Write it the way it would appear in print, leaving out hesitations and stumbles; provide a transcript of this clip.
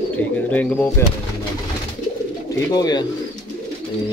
ٹھیک ہے، رنگ بہت پیارے نیں جناب۔ ٹھیک ہو گیا۔ تے۔